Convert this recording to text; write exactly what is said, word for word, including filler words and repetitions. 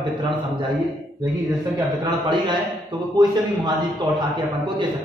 वितरण समझाइए। लेकिन जनसंख्या वितरण पढ़ ही रहे हैं तो वो कोई से भी महाद्वीप का उठा के अपन को दे सकते।